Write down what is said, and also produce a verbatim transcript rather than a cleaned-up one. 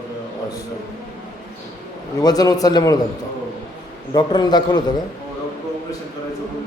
असं. वजन उचलल्यामुळे झालं होतं? हो. डॉक्टरांना दाखवलं होतं का? हो, डॉक्टर ऑपरेशन करायचं.